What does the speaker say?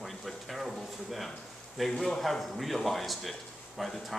Point, but terrible for them. They will have realized it by the time.